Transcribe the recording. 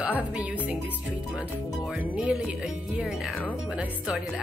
I have been using this treatment for nearly a year now. When I started